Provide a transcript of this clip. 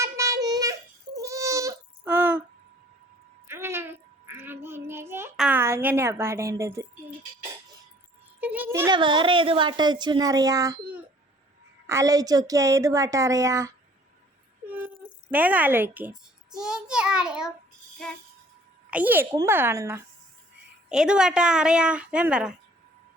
ആ. ആ, അങ്ങനെയാ പാടേണ്ടത്. പിന്നെ വേറെ ഏത് പാട്ടാ വെച്ചുന്നറിയാ? ആലോചിച്ച് നോക്കിയാ ഏത് പാട്ടാ അറിയാ? വേഗം ആലോചിക്ക്. അയ്യേ, കുമ്പ കാണുന്ന ഏത് പാട്ടാ അറിയാ? വേഗം പറ.